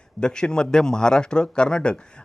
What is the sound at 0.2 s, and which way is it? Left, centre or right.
A man's voice, centre.